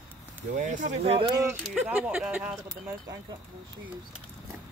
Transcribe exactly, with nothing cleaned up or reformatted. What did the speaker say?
You Your ass is lit probably brought tennis up. shoes. I walked out of the house with the most uncomfortable shoes.